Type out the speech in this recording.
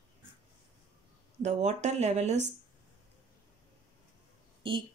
The water level is